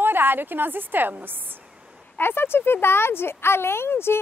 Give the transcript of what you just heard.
Horário que nós estamos. Essa atividade, além de